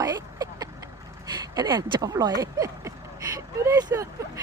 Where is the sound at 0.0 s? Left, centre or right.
Centre.